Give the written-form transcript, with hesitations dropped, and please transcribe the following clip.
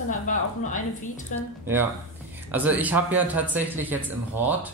Da war auch nur eine V drin. Ja. Also ich habe ja tatsächlich jetzt im Hort.